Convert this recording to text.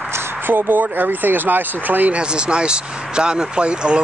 Floorboard, everything is nice and clean, has this nice diamond plate aluminum.